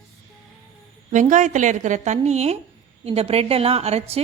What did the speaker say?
வெங்காயத்தில் இருக்கிற தண்ணியே இந்த ப்ரெட்டெல்லாம் அரைச்சி.